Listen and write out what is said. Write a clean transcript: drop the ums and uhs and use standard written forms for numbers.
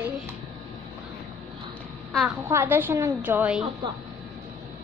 Ah, kukuha daw siya ng Joy. Opo.